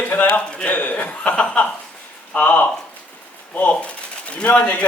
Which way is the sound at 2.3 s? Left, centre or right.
Left.